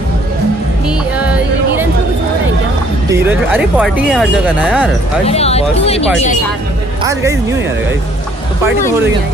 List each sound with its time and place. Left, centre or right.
0.8 s music: centre
3.1 s speech: centre
5.2 s speech: left